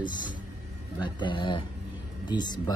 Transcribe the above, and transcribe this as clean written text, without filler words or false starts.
But this